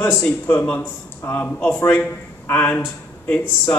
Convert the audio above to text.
Per seat per month offering, and it's